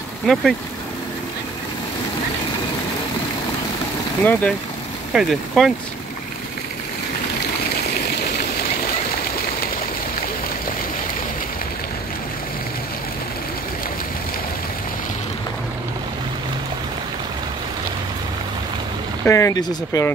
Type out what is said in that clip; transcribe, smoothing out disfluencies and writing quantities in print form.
No, pej. No, daj. Hajde, konc. And this is a pair.